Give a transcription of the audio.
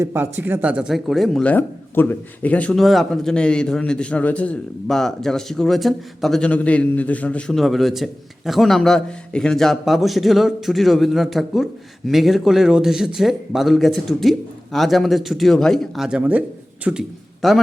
পারছি কিনা তা যাচাই করে মূল্যায়ন করবেন। এখানে সুন্দরভাবে আপনাদের জন্য এই ধরনের নির্দেশনা রয়েছে, বা যারা শিক্ষক রয়েছেন তাদের জন্য কিন্তু এই নির্দেশনাটা সুন্দরভাবে রয়েছে। এখন আমরা এখানে যা পাবো সেটি হলো ছুটি রবীন্দ্রনাথ ঠাকুর, মেঘের কোলে রোদ এসেছে, বাদল গেছে টুটি, আজ আমাদের ছুটিও ভাই, আজ আমাদের ছুটি। তার মানে।